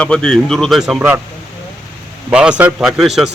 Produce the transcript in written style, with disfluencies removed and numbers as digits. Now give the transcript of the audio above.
Hindu हृदय सम्राट बाळासाहेब ठाकरे.